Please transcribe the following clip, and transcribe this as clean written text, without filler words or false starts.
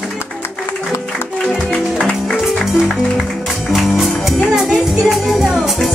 では大好きなメンバーを。